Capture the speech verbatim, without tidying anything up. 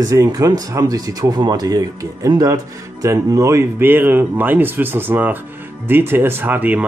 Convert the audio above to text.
Sehen könnt, haben sich die Tonformate hier geändert, denn neu wäre meines Wissens nach D T S H D.